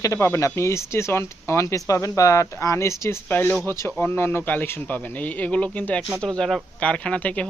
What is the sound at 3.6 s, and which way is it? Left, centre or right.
Speech, left.